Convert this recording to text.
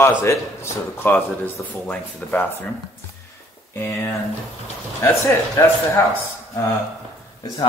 Closet. So the closet is the full length of the bathroom. And that's it. That's the house. This